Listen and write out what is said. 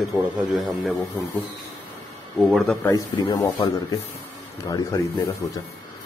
थोड़ा सा जो है हमने वो उनको over the price premium offer करके गाड़ी ख़रीदने का सोचा।